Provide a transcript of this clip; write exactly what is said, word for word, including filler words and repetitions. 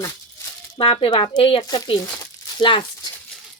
বাপরে বাপ, এই একটা প্রিন্ট লাস্ট।